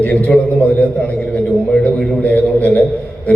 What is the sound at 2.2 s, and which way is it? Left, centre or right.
Speech, left.